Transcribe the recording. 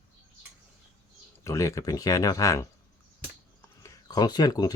ตัวเลขก็เป็นแค่แนวทาง ของเซียนกรุงเท